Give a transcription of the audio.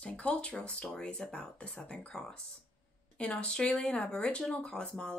And cultural stories about the Southern Cross. In Australian Aboriginal cosmology,